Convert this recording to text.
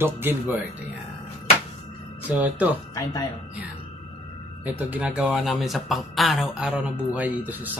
Doc Gilbert. Ayan. So, ito. Kain tayo. Ayan. Ito ginagawa namin sa pang-araw-araw na buhay dito sa